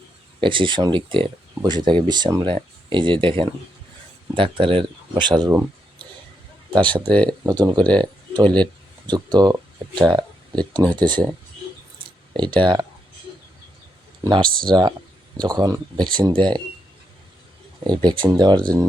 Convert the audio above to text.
Prescription লিখতে বসে থাকে, বিশ্রাম নেয়। এই যে দেখেন ডাক্তারের বসার রুম, তার সাথে নতুন করে টয়লেট যুক্ত একটা লেট্রিন হইতেছে। এটা নার্সরা যখন ভ্যাকসিন দেয়, এই ভ্যাকসিন দেওয়ার জন্য।